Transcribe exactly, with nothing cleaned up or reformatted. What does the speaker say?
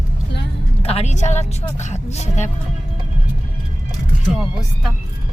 গাড়ি চালাচ্ছ আর খাচ্ছে, দেখো কি অবস্থা।